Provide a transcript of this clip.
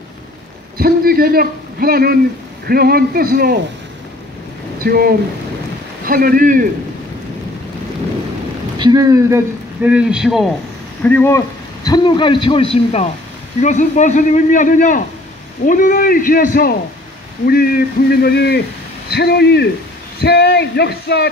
천지개벽하라는 그러한 뜻으로 지금 하늘이 비를 내려주시고 그리고 천둥까지 치고 있습니다. 이것은 무엇을 의미하느냐? 오늘을 기해서 우리 국민들이 새로이 새 역사.